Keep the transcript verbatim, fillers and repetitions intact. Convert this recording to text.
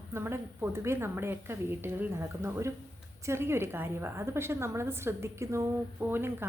നമ്മുടെ പൊതുവേ നമ്മുടെയൊക്കെ വീടുകളിൽ നടക്കുന്ന ഒരു ചെറിയൊരു കാര്യമാണ് അത്. പക്ഷേ നമ്മളത് ശ്രദ്ധിക്കുന്നു പോലും.